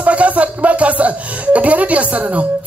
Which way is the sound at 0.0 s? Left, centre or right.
Right.